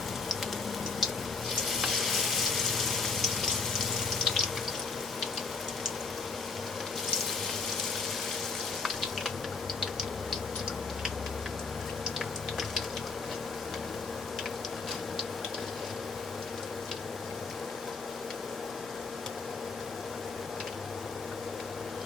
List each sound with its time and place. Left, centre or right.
0.9 s frying: centre
8.8 s frying: centre